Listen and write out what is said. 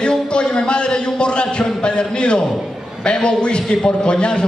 Un coño de madre y un borracho empedernido. Bebo whisky por coñazo.